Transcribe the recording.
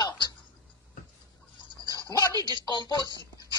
Out. Body decompose.